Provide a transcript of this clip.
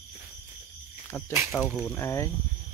អត់ចេះទៅខ្លួនឯង។